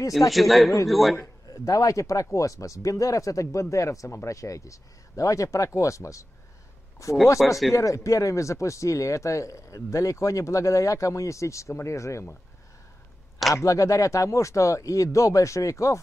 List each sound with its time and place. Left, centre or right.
0.3 s speech: centre
1.5 s speech: left
7.3 s speech: centre
7.7 s speech: left
13.6 s speech: left